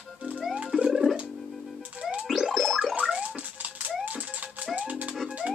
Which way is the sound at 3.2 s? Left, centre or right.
Right.